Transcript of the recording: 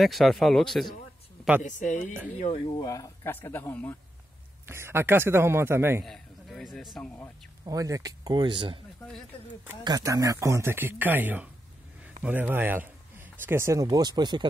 É que a senhora falou que vocês... Esse aí e a casca da romã. A casca da romã também? É, os dois são ótimos. Olha que coisa. Catar minha conta aqui, caiu. Vou levar ela. Esquecer no bolso, depois fica.